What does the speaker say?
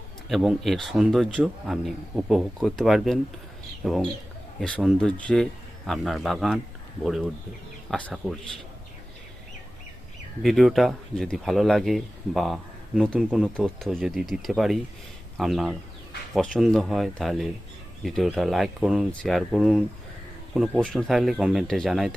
এবং এর সৌন্দর্য আপনি উপভোগ করতে পারবেন এবং এর সৌন্দর্যে আপনার বাগান ভরে উঠবে আশা করছি। ভিডিওটা যদি ভালো লাগে বা নতুন কোনো তথ্য যদি দিতে পারি, আপনার পছন্দ হয়, তাহলে ভিডিওটা লাইক করুন, শেয়ার করুন। কোনো প্রশ্ন থাকলে কমেন্টে জানাইতে।